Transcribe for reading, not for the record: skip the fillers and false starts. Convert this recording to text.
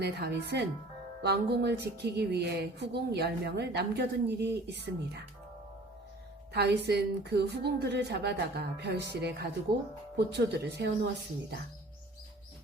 다윗은 왕궁을 지키기 위해 후궁 10명을 남겨둔 일이 있습니다. 다윗은 그 후궁들을 잡아다가 별실에 가두고 보초들을 세워놓았습니다.